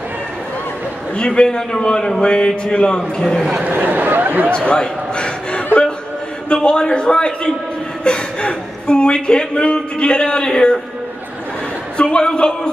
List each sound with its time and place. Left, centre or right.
1.1 s speech: left
3.5 s speech: right
4.5 s a sound: left
6.5 s speech: left
12.0 s speech: left